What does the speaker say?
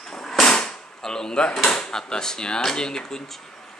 Kalau enggak, atasnya aja yang dikunci.